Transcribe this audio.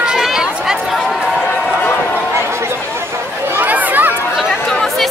Commencez.